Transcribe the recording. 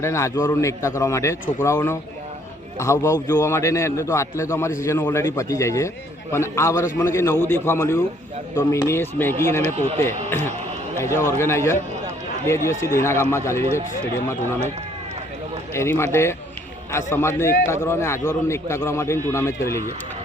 અને આજુબાજુને એકતા કરવા માટે, છોકરાઓનો હાવભાવ જોવા માટે ને. એટલે તો આટલે તો અમારી સિઝન ઓલરેડી પતી જાય છે, પણ આ વર્ષ મને કંઈ નવું દેખવા મળ્યું તો મિનેશ, મેગી અને મેં પોતે as a organiser 2 દિવસથી દેના ગામમાં ચાલી રહી છે સ્ટેડિયમમાં ટુર્નામેન્ટ. એની માટે આ સમાજને એકતા કરવા અને આજુબાજુને એકતા કરવા માટેની ટુર્નામેન્ટ કરેલી છે.